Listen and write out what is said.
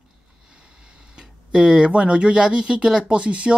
Bueno, yo ya dije que la exposición